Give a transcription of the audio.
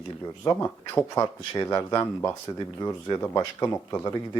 Geliyoruz ama çok farklı şeylerden bahsedebiliyoruz ya da başka noktalara gidebiliyoruz.